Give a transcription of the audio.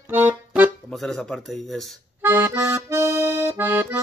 Vamos a hacer esa parte ahí, es.